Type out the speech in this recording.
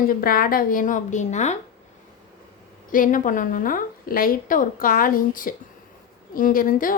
கொஞ்சம் ப்ராடாக வேணும் அப்படின்னா இது என்ன பண்ணணும்னா லைட்டாக ஒரு 1/4 இன்ச்சு இங்கேருந்து.